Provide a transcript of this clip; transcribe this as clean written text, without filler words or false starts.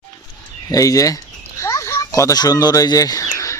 এই যে কত সুন্দর এই যে।